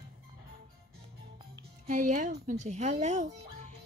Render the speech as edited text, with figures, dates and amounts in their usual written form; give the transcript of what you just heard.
Hello. And say hello.